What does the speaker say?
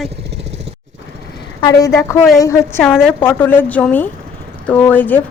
আর এই দেখো, এই হচ্ছে আমাদের পটলের জমি। তো এই যে।